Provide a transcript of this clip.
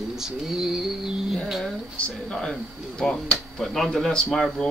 Yeah, say that. But nonetheless, my bro.